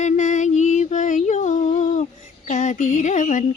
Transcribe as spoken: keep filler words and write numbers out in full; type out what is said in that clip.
இவையோ கதிரவன்.